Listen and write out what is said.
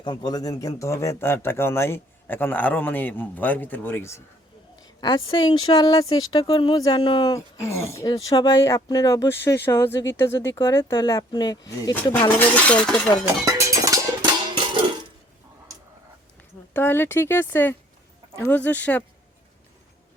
এখন পলিথিন কিনতে হবে, তার টাকাও নাই, এখন আরো মানে ভয়ের ভিতরে পড়ে গেছি। আচ্ছা, ইনশাআল্লাহ চেষ্টা করবো যেন সবাই আপনার অবশ্যই সহযোগিতা যদি করে তাহলে আপনি একটু ভালোভাবে চলতে পারবেন। তাহলে ঠিক আছে হুজুর সাহেব।